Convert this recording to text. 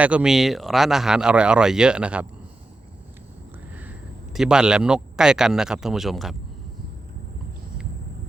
ก็มีร้านอาหารอร่อยๆเยอะนะครับ ที่บ้านแหลมนกใกล้กันนะครับท่านผู้ชมครับ